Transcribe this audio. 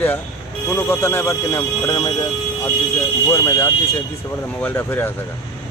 কোনো কথা নাই, বাড়তি না, ঘরের মধ্যে হাত দিছে, বউয়ের মধ্যে হাত দিছে, দিছে পরে মোবাইলটা ফিরে আসে।